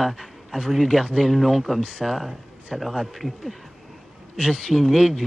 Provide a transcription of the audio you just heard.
A voulu garder le nom comme ça, ça leur a plu. Je suis née du